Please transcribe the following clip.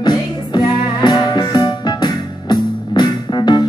Make a stash.